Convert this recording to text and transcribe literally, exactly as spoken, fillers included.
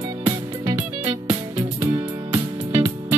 (no speech)